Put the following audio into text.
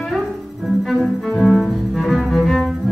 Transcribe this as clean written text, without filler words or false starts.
(no speech)